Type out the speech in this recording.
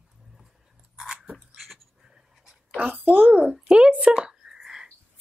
Assim? Isso.